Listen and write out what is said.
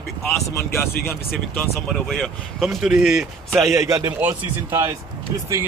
Be awesome on gas, so you're gonna be saving tons of money over here. Coming to the side here, you got them all season tires. This thing.